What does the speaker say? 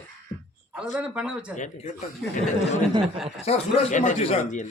அவர் தானே பண்ண வச்சார். Sir, Suresh Kumar ji sir.